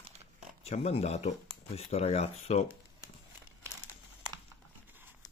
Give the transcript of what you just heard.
Ci ha mandato questo ragazzo.